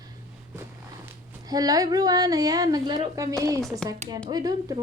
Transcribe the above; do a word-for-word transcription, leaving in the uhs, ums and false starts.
Hello everyone! Ayan, naglaro kami sa sasakyan. Uy, don't throw.